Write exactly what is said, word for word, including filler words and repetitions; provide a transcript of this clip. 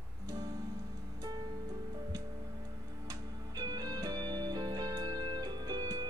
(no speech)